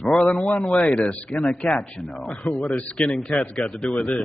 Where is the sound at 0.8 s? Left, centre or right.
Left.